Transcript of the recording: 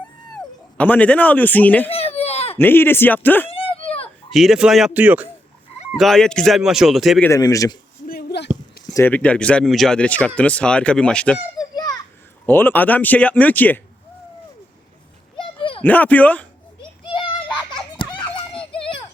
Ama neden ağlıyorsun yine? Ne hilesi yaptı? Hile falan yaptığı yok. Gayet güzel bir maç oldu. Tebrik ederim Emir'cim. Buraya buraya. Tebrikler. Güzel bir mücadele çıkarttınız. Harika bir maçtı. Oğlum adam bir şey yapmıyor ki. Ne yapıyor?